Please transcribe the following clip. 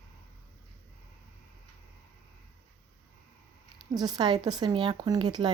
जसं आहे तसं मी आखून घेतलं.